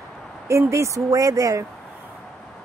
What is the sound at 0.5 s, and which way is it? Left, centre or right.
Speech, right.